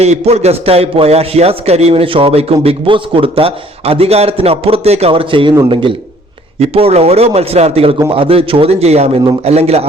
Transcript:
ഇപ്പോൾ ഗസ്റ്റായി പോയ Shiyas കരീമിന് ശോഭയ്ക്കും big boss കൊടുത്ത അധികാരത്തിനപ്പുറത്തേക്ക് അവർ ചെയ്യുന്നുണ്ടെങ്കിൽ ഇപ്പോഴുള്ള ഓരോ മത്സരാർത്ഥികൾക്കും അത് ചോദ്യം ചെയ്യാമെന്നും അല്ലെങ്കിൽ